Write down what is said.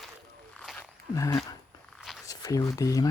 นะฮะ feel ดีมาก